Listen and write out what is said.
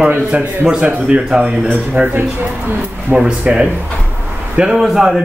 More sense with your Italian heritage. More risque. The other one's not.